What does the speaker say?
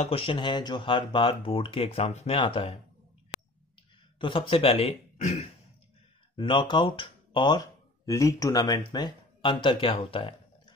Question है जो हर बार board के एग्जाम्स में आता है। तो सबसे पहले नॉकआउट और लीग टूर्नामेंट में अंतर क्या होता है?